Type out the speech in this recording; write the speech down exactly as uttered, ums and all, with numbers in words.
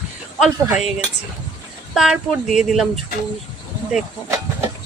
অল্প হয়ে গেছে। তারপর দিয়ে দিলাম ঝোল। দেখো।